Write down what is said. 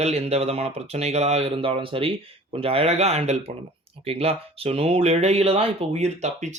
எந்த விதமான பிரச்சனைகளாக இருந்தாலும் சரி, கொஞ்சம் அழகாக ஹேண்டில் பண்ணணும். ஓகேங்களா? ஸோ நூல் இழையில தான் இப்போ உயிர் தப்பிச்சு.